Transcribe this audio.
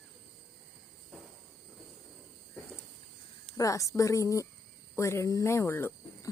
Raspberry ഇനി ഒരെണ്ണേ ഉള്ളൂ.